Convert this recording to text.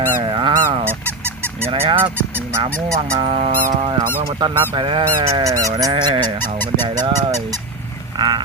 ยอ้าว มีอะไรครับ มีหมาม่วงหน่อยหมาม่วงมาต้อนรับหน่อยเด้อนี่เห่ากันใหญ่เลย